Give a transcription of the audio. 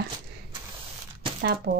Tapos,